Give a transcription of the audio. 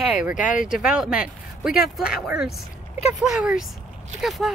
Okay, we got a development. We got flowers. We got flowers. We got flowers.